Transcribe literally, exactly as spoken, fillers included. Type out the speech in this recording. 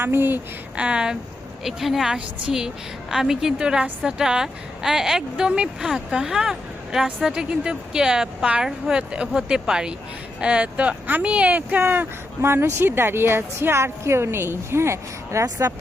আমি এখানে আসছি, আমি কিন্তু রাস্তাটা একদমই ফাঁকা, হ্যাঁ, রাস্তাটা কিন্তু পার হতে পারি। তো আমি একা মানুষই দাঁড়িয়ে আছি, আর কেউ নেই। হ্যাঁ, রাস্তা।